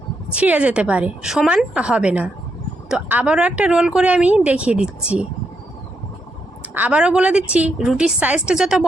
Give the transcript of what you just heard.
ছিঁড়ে যেতে পারে, সমান হবে না। তো আবারও একটা রোল করে আমি দেখিয়ে দিচ্ছি। আবারও বলে দিচ্ছি, রুটির সাইজটা যত